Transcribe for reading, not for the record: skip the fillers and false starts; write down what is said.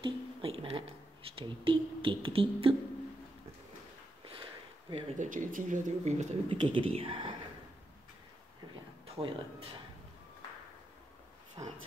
Wait a minute. It's JT giggity doo. Where would the JT video be without the giggity? Here we got a toilet. That.